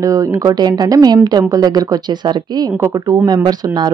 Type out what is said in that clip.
ఇంకోటి ఏంటంటే మేము టెంపుల్ దగ్గరకు వచ్చేసరికి ఇంకొక 2 మెంబర్స్ ఉన్నారు.